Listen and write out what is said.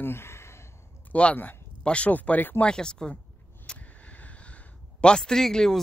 Ладно, пошел в парикмахерскую. Постригли его.